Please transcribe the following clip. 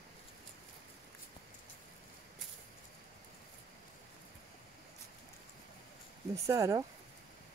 Mais ça alors?